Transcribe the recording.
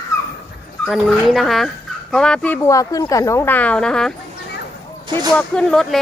วันนี้นะคะ เพราะว่าพี่บัวขึ้นกับน้องดาวนะคะ พี่บัวขึ้นรถแล้ว